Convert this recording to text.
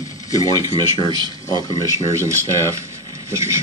Good morning, Commissioners, all commissioners and staff. Mr.